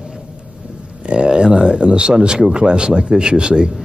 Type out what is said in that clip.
In a Sunday school class like this, you see.